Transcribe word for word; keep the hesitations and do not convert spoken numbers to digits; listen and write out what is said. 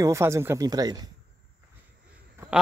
Eu vou fazer um campinho pra ele.